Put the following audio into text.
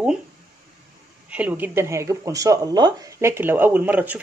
حلو جدا، هيعجبكم ان شاء الله. لكن لو أول مرة تشوفي.